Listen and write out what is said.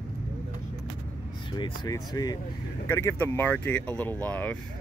Sweet, sweet, sweet. Gotta give the Margate a little love.